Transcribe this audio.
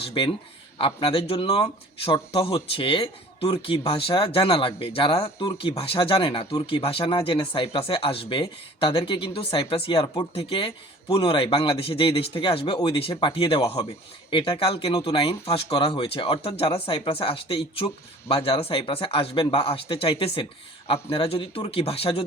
আসবেন, আপনাদের জন্য শর্ত হচ্ছে তুর্কি ভাষা জানা লাগবে। যারা তুর্কি ভাষা জানে না, তুর্কি ভাষা না জেনে সাইপ্রাসে আসবে, তাদেরকে কিন্তু সাইপ্রাস এয়ারপোর্ট থেকে পুনরায় বাংলাদেশে যেই দেশ থেকে আসবে ওই দেশে পাঠিয়ে দেওয়া হবে। এটা কালকে নতুন আইন ফাঁস করা হয়েছে। অর্থাৎ যারা সাইপ্রাসে আসতে ইচ্ছুক বা যারা সাইপ্রাসে আসবেন বা আসতে চাইতেছেন, আপনারা যদি তুর্কি ভাষা যদি